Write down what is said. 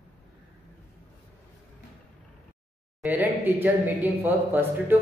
Parent teacher meeting for first to